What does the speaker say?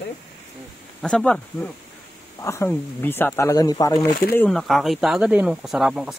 Asan par? Ah, ang bisa talaga ni parang Michael eh. Yung nakakita agad eh, no? Kasarapan.